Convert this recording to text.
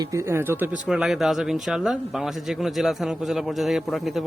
যত পিস করে লাগে দেওয়া যাবে ইনশাআল্লাহ। বাংলাদেশের যে কোনো জেলা, থানা, উপজেলা পর্যায়ে থেকে প্রোডাক্ট নিতে।